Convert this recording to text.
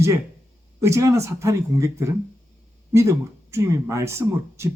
이제 어지간한 사탄의 공격들은 믿음으로 주님의 말씀으로.